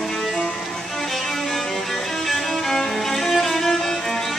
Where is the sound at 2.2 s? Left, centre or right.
Centre.